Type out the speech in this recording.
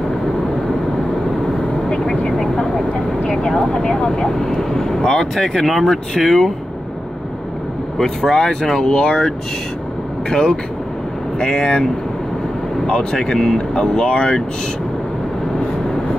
Thank you for choosing Sonic. This is Danielle. How may I help you? I'll take a number 2 with fries and a large Coke, and I'll take a large